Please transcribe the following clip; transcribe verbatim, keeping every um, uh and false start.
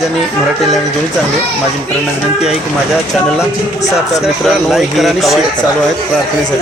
आणि मराठी लँग्वेज दोन्ही चांगले. माझ्या मित्रांना विनंती आहे की माझ्या चॅनलला सबस्क्राईब मित्रांनो, ही कवायत चालू आहेत प्रार्थनेसाठी.